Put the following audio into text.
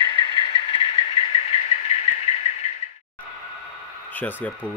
Сейчас я